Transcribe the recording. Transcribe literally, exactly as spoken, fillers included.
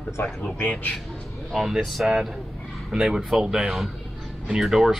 It's like a little bench on this side, and they would fold down, and your doors.